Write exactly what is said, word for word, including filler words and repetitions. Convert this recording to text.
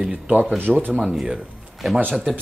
Ele toca de outra maneira. É mais até.